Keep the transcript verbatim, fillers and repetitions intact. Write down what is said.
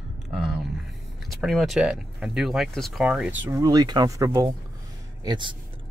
Um, that's pretty much it. I do like this car. It's really comfortable. It's